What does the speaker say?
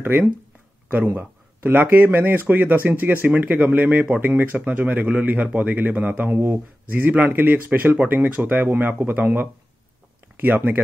Train करूंगा। तो लाके मैंने इसको ये 10 इंची के सीमेंट के गमले में पॉटिंग मिक्स अपना जो मैं रेगुलरली हर पौधे के लिए बनाता हूँ, वो जीजी प्लांट के लिए एक special potting mix होता है, वो मैं आपको बताऊंगा कि आपने कैसे।